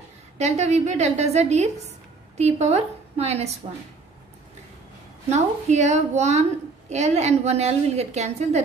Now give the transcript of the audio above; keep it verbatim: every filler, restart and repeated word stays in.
Delta V by delta Z is T power minus one. Now here one L and one L will get cancelled. The